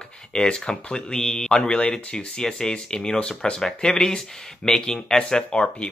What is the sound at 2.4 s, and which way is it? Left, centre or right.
Speech, centre.